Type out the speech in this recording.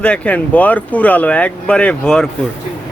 দেখেন ভরপুর আলো, একবারে ভরপুর।